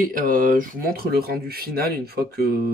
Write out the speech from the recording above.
Et je vous montre le rendu final une fois que